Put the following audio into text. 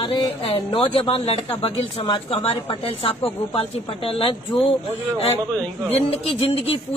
हमारे नौजवान लड़का बघेल समाज को, हमारे पटेल साहब को, गोपाल सिंह पटेल है, जो जिनकी जिंदगी।